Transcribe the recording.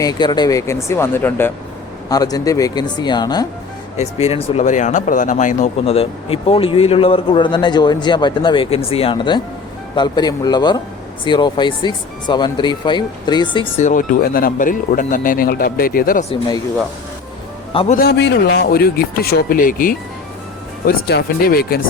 മേക്കറുടെ vacancy വന്നിട്ടുണ്ട്. Urgent വേക്കൻസിയാണ്. Experience ഉള്ളവരെയാണ് പ്രധാനമായും നോക്കുന്നത്. ഇപ്പോൾ യുഎഇയിലുള്ളവർക്ക് ഉടൻ തന്നെ ജോയിൻ ചെയ്യാൻ പറ്റുന്ന വേക്കൻസിയാണിത്. താല്പര്യമുള്ളവർ 0567353602 എന്ന നമ്പറിൽ ഉടൻ തന്നെ നിങ്ങളുടെ അപ്ഡേറ്റ് ചെയ്ത് റെസ്യൂം അയക്കുക. അബുദാബിയിലുള്ള ഒരു ഗിഫ്റ്റ് ഷോപ്പിലേക്ക് ഒരു സ്റ്റാഫിൻ്റെ വേക്കൻസി.